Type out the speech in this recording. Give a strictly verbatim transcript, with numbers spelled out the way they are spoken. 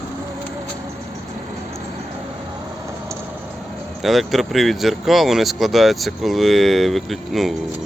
Електропривід дзеркал, вони складаються, коли виключ... ну,